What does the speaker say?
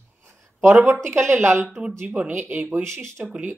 পরবর্তীকালে লালটুর জীবনে এই বৈশিষ্ট্যগুলি